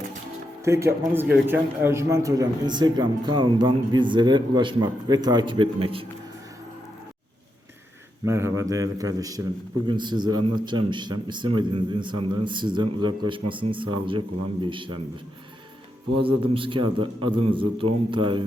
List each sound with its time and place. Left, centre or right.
0.6 s a man's voice: centre
8.2 s a man's voice: centre
16.1 s a man's voice: centre